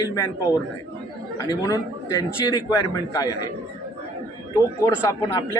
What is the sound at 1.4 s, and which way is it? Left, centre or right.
Speech, centre.